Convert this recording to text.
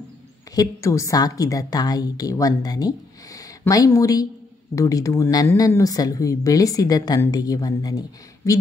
ಹೆತ್ತು ಸಾಕಿದ ತಾಯಿಗೆ ವಂದನೆ. ಮೈಮುರಿ ದುಡಿದು ನನ್ನನ್ನು ಸಲುಹಿ ಬೆಳೆಸಿದ ತಂದೆಗೆ ವಂದನೆ.